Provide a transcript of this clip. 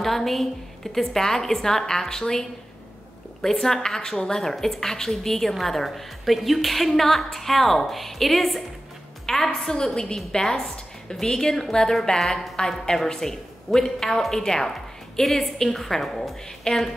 On me that this bag is not actually, it's not actual leather. It's actually vegan leather, but you cannot tell. It is absolutely the best vegan leather bag I've ever seen, without a doubt. It is incredible. And